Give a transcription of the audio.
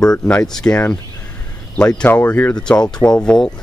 Nightscan light tower here that's all 12 volt.